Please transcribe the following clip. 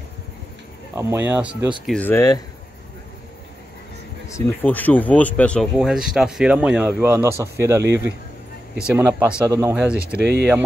Amanhã, se Deus quiser, se não for chuvoso, pessoal, vou registrar a feira amanhã, viu? A nossa feira livre, que semana passada não registrei, e amanhã.